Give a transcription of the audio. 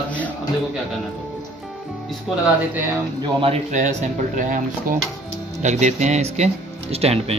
अब देखो क्या करना है दोस्तों, इसको लगा देते हैं हम, जो हमारी ट्रे है, सैंपल ट्रे है, हम इसको रख देते हैं इसके स्टैंड पे।